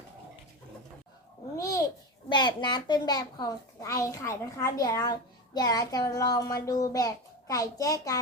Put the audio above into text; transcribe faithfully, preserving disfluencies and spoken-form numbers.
นี่แบบนั้นเป็นแบบของไก่ไข่นะคะ เดี๋ยวเราเดี๋ยวเราจะลองมาดูแบบไก่แจ้กัน